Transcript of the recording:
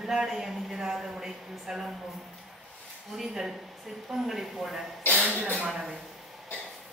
உள்ளாடை அணிந்திராத உடைக்குள் சலம்பும் முடிகள் சிற்பங்களைப் போல சுதந்திரமானவை.